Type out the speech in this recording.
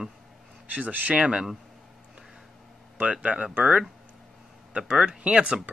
She's a shaman. But that bird? The bird? Handsome.